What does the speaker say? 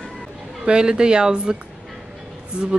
Böyle de yazlık.